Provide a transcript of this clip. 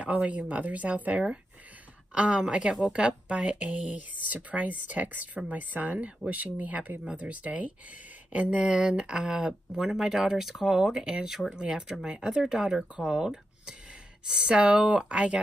All of you mothers out there. I got woke up by a surprise text from my son wishing me happy Mother's Day. And then one of my daughters called, and shortly after my other daughter called. So I got